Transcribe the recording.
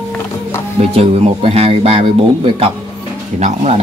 B trừ, B1, B2, B3, B4, B cộng thì nó cũng là.